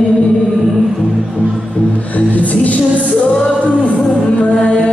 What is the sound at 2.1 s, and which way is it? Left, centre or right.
Music, left.